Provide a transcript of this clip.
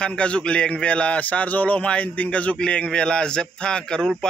Khan ka zuk leng vel a, Sir Zolo hma in tieng ka zuk leng vel a, Zeptha ka ruolpa.